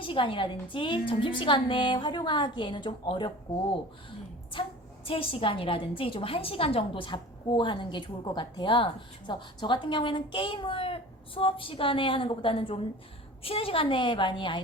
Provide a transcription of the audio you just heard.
시간이라든지 점심시간 내에 활용하기에는 좀 어렵고 창체 시간이라든지 좀 1시간 정도 잡고 하는 게 좋을 것 같아요. 그래서 저 같은 경우에는 게임을 수업 시간에 하는 것보다는 좀 쉬는 시간에 많이.